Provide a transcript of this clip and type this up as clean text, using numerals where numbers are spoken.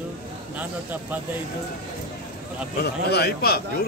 415. అయిపా.